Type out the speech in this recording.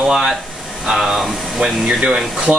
A lot. When you're doing